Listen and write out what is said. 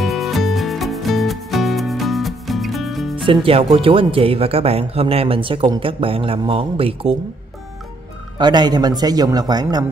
Xin chào cô chú anh chị và các bạn, hôm nay mình sẽ cùng các bạn làm món bì cuốn. Ở đây thì mình sẽ dùng là khoảng 5